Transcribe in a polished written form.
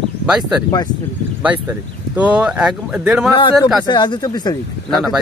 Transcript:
22 তারিখ। 22 তারিখ। 22 তারিখ। তো 1-1.5 মাসের কাছে। আজকে 24 তারিখ। না না।